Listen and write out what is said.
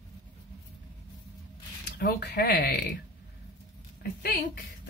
Okay, I think